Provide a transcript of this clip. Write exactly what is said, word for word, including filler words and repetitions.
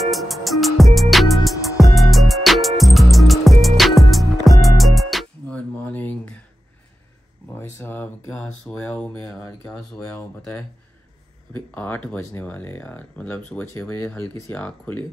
Good morning भाई साहब, क्या सोया हूँ मैं यार, क्या सोया हूँ पता है। अभी आठ बजने वाले हैं यार, मतलब सुबह छः बजे हल्की सी आँख खुली।